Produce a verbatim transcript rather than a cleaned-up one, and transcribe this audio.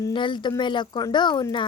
ನೆಲದ ಮೇಲೆ ಹಾಕ್ಕೊಂಡು ಅವನ್ನ.